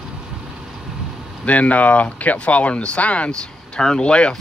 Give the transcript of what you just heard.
Then kept following the signs, turned left.